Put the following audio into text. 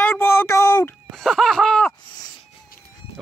Wild gold!